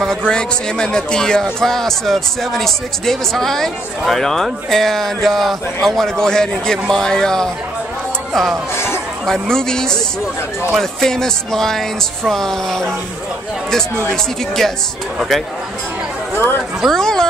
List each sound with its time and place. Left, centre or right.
0.0 s speech: centre
8.7 s chatter: left
9.2 s speech: centre
16.3 s speech: left
16.9 s a sound: centre